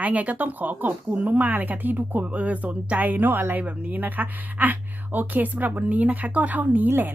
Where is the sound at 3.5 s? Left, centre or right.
Right.